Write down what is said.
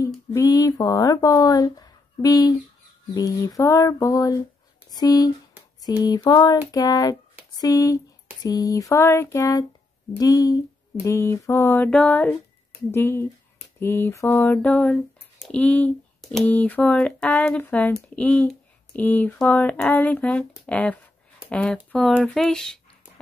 B for ball, B, B for ball. C, C for cat, C, C for cat. D, D for doll, D, D for doll. E, E for elephant, E, E for elephant. F, F for fish.